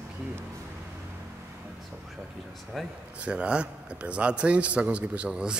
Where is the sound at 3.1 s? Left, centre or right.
Centre.